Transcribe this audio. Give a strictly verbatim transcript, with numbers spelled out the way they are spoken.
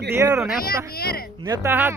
Não é, tá, não é tarradeira.